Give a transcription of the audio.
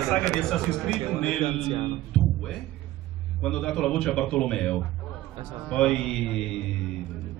Saga di Assassin's Creed nel 2, quando ho dato la voce a Bartolomeo. Esatto. Poi.